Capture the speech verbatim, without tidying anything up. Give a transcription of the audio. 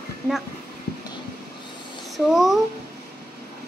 No. So.